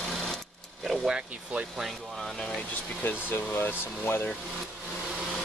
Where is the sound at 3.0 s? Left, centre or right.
Left.